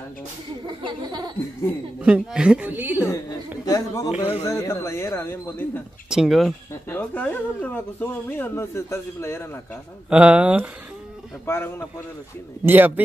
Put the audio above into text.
Ya hace poco empecé a usar esta playera bien bonita. Chingón. Yo que yo siempre me acostumbro mío, no sé estar sin playera en la casa. Ah. Me paro en una puerta de la esquina. Ya.